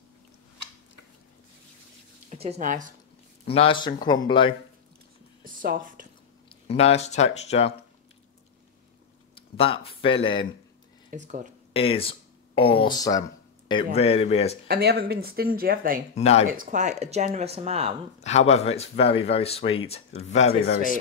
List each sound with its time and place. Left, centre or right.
2.2 s speech: centre
3.4 s speech: centre
5.4 s a sound: right
6.5 s speech: centre
9.3 s speech: centre
11.1 s speech: right
11.7 s speech: centre
14.7 s speech: right
16.2 s speech: centre
16.4 s speech: right
18.2 s speech: centre